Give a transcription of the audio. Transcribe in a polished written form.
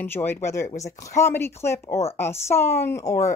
Enjoyed, whether it was a comedy clip or a song or